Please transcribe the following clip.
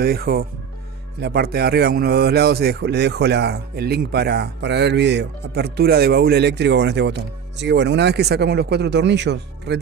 Dejo en la parte de arriba en uno de los dos lados, le dejo el link para ver el video. Apertura de baúl eléctrico con este botón. Así que bueno, una vez que sacamos los cuatro tornillos,